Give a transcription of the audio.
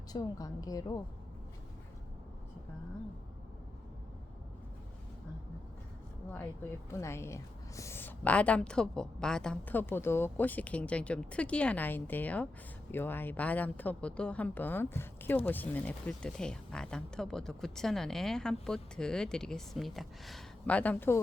추운 관계로 제가 이 아이도 예쁜 아이예요. 마담 터보, 마담 터보도 꽃이 굉장히 좀 특이한 아이인데요. 이 아이 마담 터보도 한번 키워보시면 예쁠 듯 해요. 마담 터보도 9,000원에 한 포트 드리겠습니다. 마담